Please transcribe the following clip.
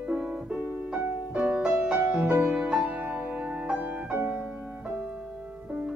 (no speech)